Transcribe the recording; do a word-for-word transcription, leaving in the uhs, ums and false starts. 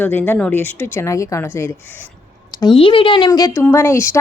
ನೋಡಿ ಎಷ್ಟು ಚೆನ್ನಾಗಿ ಕಾಣಿಸ್ತಾ ಇದೆ. ಈ ವಿಡಿಯೋ ನಿಮಗೆ ತುಂಬಾ ಇಷ್ಟ.